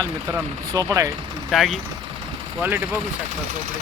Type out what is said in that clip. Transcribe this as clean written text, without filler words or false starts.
मित्रांनो, चोपडा आहे डागी, क्वालिटी बघू शकता चोपडे.